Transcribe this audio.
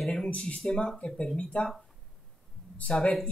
Tener un sistema que permita saber.